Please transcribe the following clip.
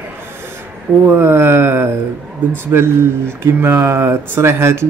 وبالنسبة كما التصريحات.